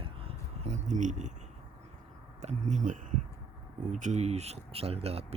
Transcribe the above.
하나님이 땅님을 우주의 속살과.